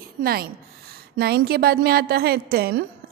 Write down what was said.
9। 9 के बाद में आता है 10।